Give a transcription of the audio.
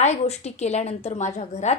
काय गोष्टी केल्यानंतर माझ्या घरात.